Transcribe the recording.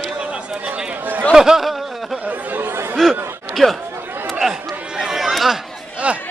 Go.